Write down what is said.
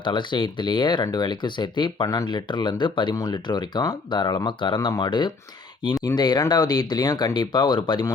தலைச்சீத்துலேயே ரெண்டு வேளைக்கும் சேர்த்து 12 லிட்டர்லேருந்து 13 லிட்டர் வரைக்கும் தாராளமாக கறந்த மாடு. இந்த இரண்டாவது ஈத்துலேயும் கண்டிப்பாக ஒரு 13.